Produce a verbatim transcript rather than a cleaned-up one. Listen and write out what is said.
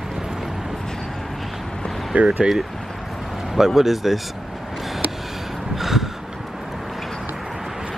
Irritated. Like, what is this?